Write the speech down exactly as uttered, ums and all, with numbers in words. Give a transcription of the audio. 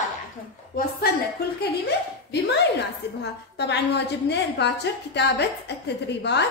وصلنا كل كلمة بما يناسبها. طبعا واجبنا الباكر كتابة التدريبات.